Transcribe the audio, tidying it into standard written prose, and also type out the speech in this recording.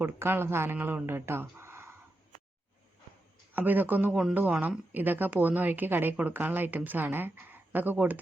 കൊടുക്കാനുള്ള സാധനങ്ങളും ഉണ്ട് കേട്ടോ. അപ്പോൾ ഇതൊക്കെ ഒന്ന് കൊണ്ടുപോകണം. ഇതൊക്കെ പോകുന്ന വഴിക്ക് കടയിൽ കൊടുക്കാനുള്ള ഐറ്റംസാണ്. അതൊക്കെ കൊടുത്ത്.